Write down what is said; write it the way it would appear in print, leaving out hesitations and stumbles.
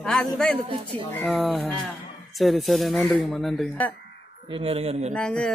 அதுக்குதான் இந்த குச்சி. சரி சரி, நன்றிங்கம்மா, நன்றிங்க. இருங்க இருங்க இருங்க. நாங்கள்.